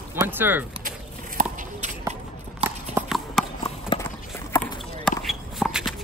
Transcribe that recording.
One serve.